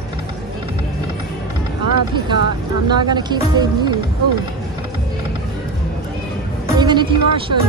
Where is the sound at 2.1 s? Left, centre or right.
Centre.